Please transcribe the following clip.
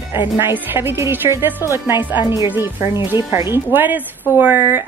A nice heavy duty shirt. This will look nice on New Year's Eve for a New Year's Eve party. What is for